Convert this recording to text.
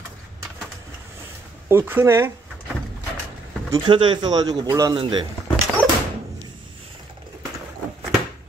오, 크네. 눕혀져 있어가지고 몰랐는데.